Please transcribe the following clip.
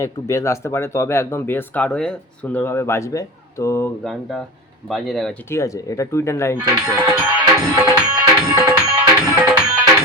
একটু বেস আসতে পারে, তবে একদম বেস কাট হয়ে সুন্দরভাবে বাজবে। তো গানটা বাজিয়ে দেখাচ্ছি, ঠিক আছে? এটা টুইটার লাইন চলছে।